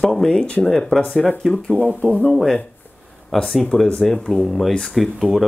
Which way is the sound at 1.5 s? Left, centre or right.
Centre.